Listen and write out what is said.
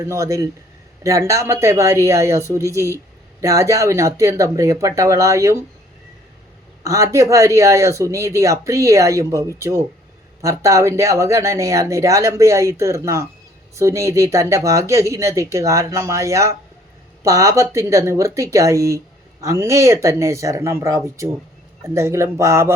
അതിൽ രണ്ടാമത്തെ ഭാര്യയായ സുരുചി രാജാവിന് അത്യന്തം പ്രിയപ്പെട്ടവളായും ആദ്യ ഭാര്യയായ സുനീതി അപ്രിയയായും ഭവിച്ചു. ഭർത്താവിന്റെ അവഗണനയാൽ നിരാലംബയായി തീർന്ന സുനീതി തന്റെ ഭാഗ്യഹീനതയ്ക്ക് കാരണമായ പാപത്തിന്റെ നിവൃത്തിക്കായി അങ്ങയെ തന്നെ ശരണം പ്രാപിച്ചു. എന്തെങ്കിലും പാപം.